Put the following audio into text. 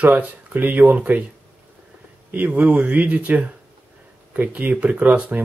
Клеенкой, и вы увидите, какие прекрасные.